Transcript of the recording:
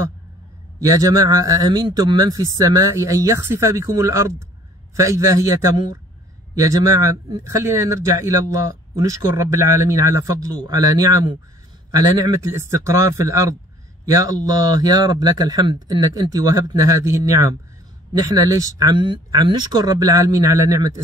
يا جماعة، أأمنتم من في السماء أن يخسف بكم الأرض فإذا هي تمور؟ يا جماعة خلينا نرجع إلى الله ونشكر رب العالمين على فضله، على نعمه، على نعمة الاستقرار في الأرض. يا الله يا رب لك الحمد أنك أنت وهبتنا هذه النعم. نحن ليش عم نشكر رب العالمين على نعمة.